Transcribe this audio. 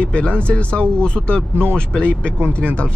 Pe Lancel sau 119 lei pe Continental.